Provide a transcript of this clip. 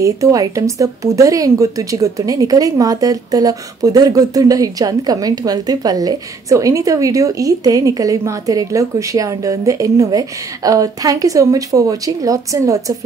ಏತೋ items the ಪುದರ್ ಹೆಂಗ್ ಗೊತ್ತುಜ್ಜಿ ಗೊತ್ತುಂಡೆ ನಿಕಲೆಗ್ ಮಾತಾಡ್ತಲ ಪುದರ್ ಗೊತ್ತುಂಡ ಇಜ್ಜ ಅಂದ್ ಕಮೆಂಟ್ ಮಲ್ತು ಪಲ್ಲೆ. ಸೊ ಇನ್ನಿತ ವಿಡಿಯೋ ಈತೆ ನಿಕಲೆಗ್ ಮಾತೆರೆಗ್ಲ ಖುಷಿ ಆಂಡ ಅಂದ್ ಎನ್ನುವೆ. Thank you so much for watching. Lots and lots of.